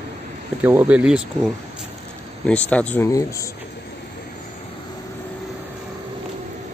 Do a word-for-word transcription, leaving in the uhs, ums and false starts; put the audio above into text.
Aqui é o obelisco nos Estados Unidos.